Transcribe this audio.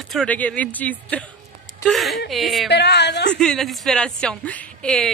4 ore che registro. Disperata. La disperazione. E